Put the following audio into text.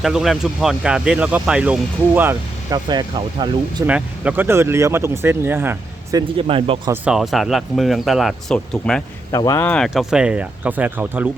จากโรงแรมชุมพรการ์เด้นแล้วก็ไปลงคั่วกาแฟเขาทะลุใช่ไหมแล้วก็เดินเลี้ยวมาตรงเส้นเนี้ยฮะเส้นที่จะมาบขสศาลหลักเมืองตลาดสดถูกไหมแต่ว่ากาแฟอะกาแฟเขาทะลุ